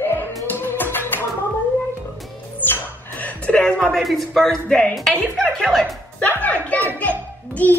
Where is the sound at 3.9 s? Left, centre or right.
Centre.